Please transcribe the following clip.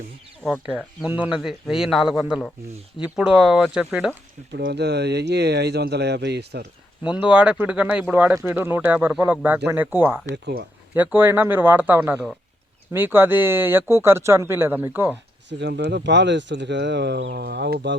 Okay, ముందున్నది 1400. ఇప్పుడు వచ్చే ఫీడు? ఇప్పుడు வந்து 1550 ఇస్తారు. ముందు వాడే ఫీడ్ కన్నా ఇప్పుడు వాడే ఫీడు 150 రూపాయలు ఒక బ్యాగ్ పైన ఎక్కువ. ఎక్కువ. ఎక్కువైనా మీరు వాడుతూ ఉన్నారు. మీకు అది ఎక్కువ ఖర్చు అనిపించలేదా మీకు? పాలు ఇస్తుంది కదా ఆవు బాగా.